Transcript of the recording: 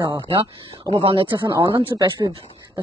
Ja. Aber wenn jetzt auf einen anderen zum Beispiel